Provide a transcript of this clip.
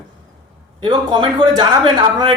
এবং কমেন্ট করে জানাবেন আপনারা।